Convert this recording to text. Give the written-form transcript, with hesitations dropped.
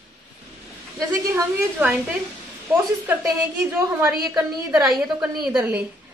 जैसे कि हम ये ज्वाइंट कोशिश करते हैं कि जो हमारी ये कन्नी इधर आई है तो कन्नी इधर ले।